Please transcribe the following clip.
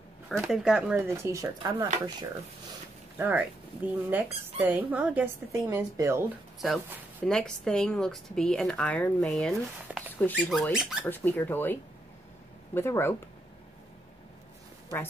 Or if they've gotten rid of the t-shirts. I'm not for sure. Alright, the next thing, well, I guess the theme is build. So, the next thing looks to be an Iron Man squishy toy, or squeaker toy, with a rope.